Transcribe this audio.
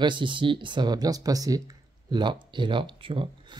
Reste ici, ça va bien se passer. Là et là, tu vois.